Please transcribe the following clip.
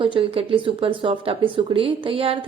છો કે કેટલી સુપર સોફ્ટ આપણી સુખડી તૈયાર.